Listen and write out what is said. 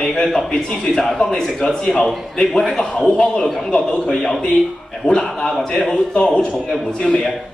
佢嘅特別之處就係當你食咗之後，你唔會喺個口腔嗰度感覺到佢有啲好辣啊，或者好多好重嘅胡椒味啊。